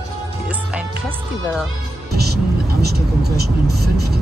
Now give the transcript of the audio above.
Hier ist ein Festival. Zwischen Amsteg und Göschenen 5.